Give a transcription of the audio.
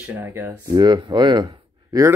I guess. Yeah. Oh, yeah. You hear